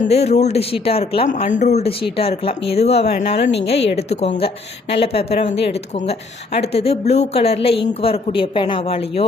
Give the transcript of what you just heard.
வந்து ரூல்டு ஷீட்டாக இருக்கலாம், அன்ரூல்டு ஷீட்டாக இருக்கலாம், எதுவாக வேணாலும் நீங்கள் எடுத்துக்கோங்க. நல்ல பேப்பரை வந்து எடுத்துக்கோங்க. அடுத்தது ப்ளூ கலரில் இங்க் வரக்கூடிய பேனாவாலேயோ.